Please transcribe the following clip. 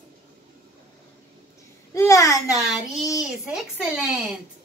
La nariz. Excellent.